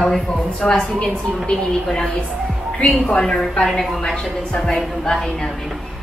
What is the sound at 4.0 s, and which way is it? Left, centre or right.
A woman's voice, centre.